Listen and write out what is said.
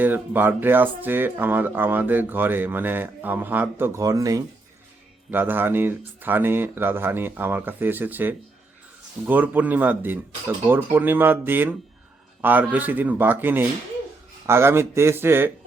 Birthday আসছে আমাদের ঘরে, মানে আমার তো ঘর নেই, রাধারানীর স্থানে রাধারানী আমার কাছে এসেছে গৌর পূর্ণিমার দিন। তো গৌর পূর্ণিমার দিন আর বেশি দিন বাকি নেই, আগামী 23শে।